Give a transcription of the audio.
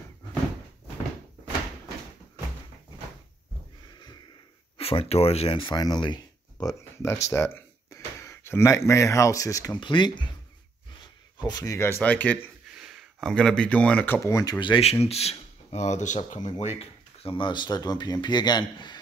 Front door is in finally, but that's that. So Nightmare House is complete. Hopefully you guys like it. I'm gonna be doing a couple winterizations this upcoming week because I'm gonna start doing PMP again.